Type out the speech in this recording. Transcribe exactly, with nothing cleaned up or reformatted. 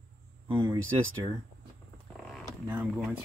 ohm resistor. Now I'm going through.